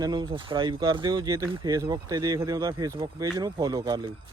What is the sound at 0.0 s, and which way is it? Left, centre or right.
Speech, centre.